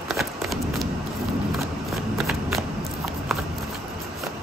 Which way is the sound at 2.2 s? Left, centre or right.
Centre.